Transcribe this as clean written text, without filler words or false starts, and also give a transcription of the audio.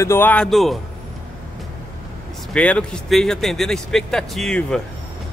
Eduardo, espero que esteja atendendo a expectativa.